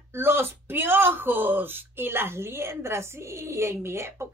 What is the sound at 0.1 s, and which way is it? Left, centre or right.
Speech, right.